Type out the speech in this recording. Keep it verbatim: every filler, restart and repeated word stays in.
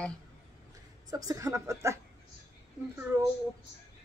सबसे खाना पड़ता है ब्रो।